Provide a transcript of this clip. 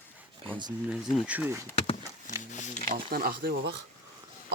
Benzin uçuyor ya. Alttan aktı bak.